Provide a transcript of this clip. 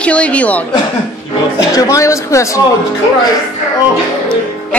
Q&A vlog. Giovanni was a question. Oh, Christ. Oh.